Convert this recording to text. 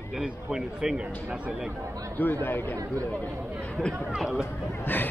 Then he's pointing finger, and I said, like, do that again, do that again.